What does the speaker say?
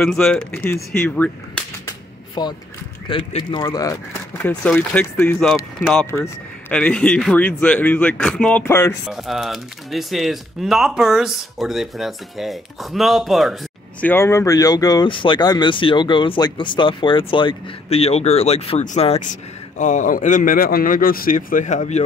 Opens it. Fuck. Okay, ignore that. Okay, so he picks these up, Knoppers, and he reads it, and he's like, Knoppers. This is Knoppers. Or do they pronounce the K? Knoppers. See, I remember Yogos. Like, I miss Yogos, like the stuff where it's like the yogurt, like fruit snacks. In a minute, I'm gonna go see if they have